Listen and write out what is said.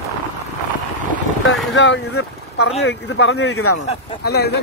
ഇത് പറഞ്ഞു കഴിക്കുന്നതാണ് അല്ല, ഇത്.